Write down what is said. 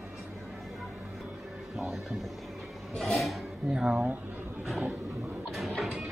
이렇게 하면 되겠다. 你好.